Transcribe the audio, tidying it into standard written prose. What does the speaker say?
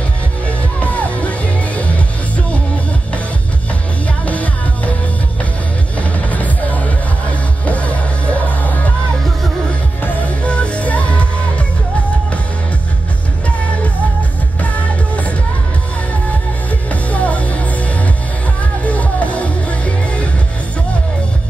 Yeah, pretty soon. Yeah, now.